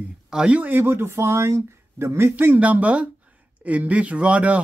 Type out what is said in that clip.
Are you able to find the missing number in this rather